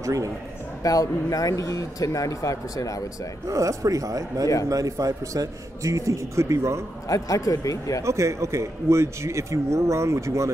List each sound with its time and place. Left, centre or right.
0.0 s speech: right
0.8 s speech: left
3.4 s speech: right
7.1 s speech: left
8.0 s speech: right